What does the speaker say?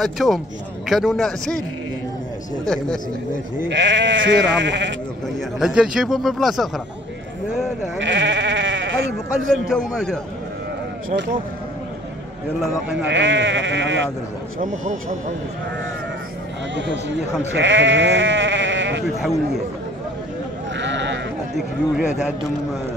التوم كانوا ناقصين. سير على الله. هجا نجيبهم من بلاصة أخرى. لا لا، قلب انت وماذا؟ شاطوك؟ يلا باقي ما عطاوناش، باقي الله عز وجل. شحال من خروف شحال من حولي؟ عندك سيدي خمسة خرفان وثلاث حوليات. عندك جوجات عندهم.